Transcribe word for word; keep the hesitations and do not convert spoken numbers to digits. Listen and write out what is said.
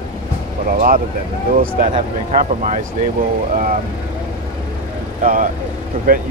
But a lot of them, and those that haven't been compromised, they will um, uh, prevent you.